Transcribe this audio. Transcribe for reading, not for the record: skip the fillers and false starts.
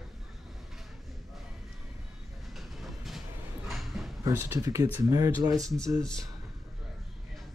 Birth certificates and marriage licenses.